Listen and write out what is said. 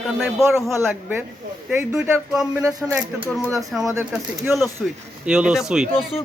নাই, বড় হওয়া লাগবে। তো এই দুইটার কম্বিনেশনে একটা তরমুজ আছে আমাদের কাছে, yellow sweet. Yellow sweet. প্রচুর।